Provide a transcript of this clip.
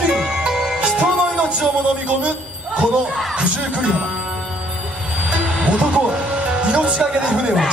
人の命をも飲み込むこの九十九里浜。男は命がけで船を。